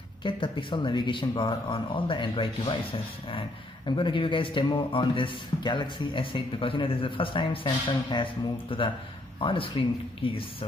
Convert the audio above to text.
Get the Pixel navigation bar on all the Android devices, and I'm going to give you guys demo on this Galaxy S8 because this is the first time Samsung has moved to the on-screen keys.